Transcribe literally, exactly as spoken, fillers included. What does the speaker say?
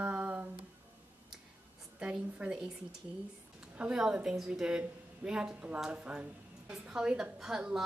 Um, studying for the A C Ts. Probably all the things we did. We had a lot of fun. It's probably the potluck.